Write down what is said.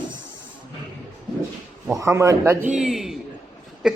Muhammad Najib.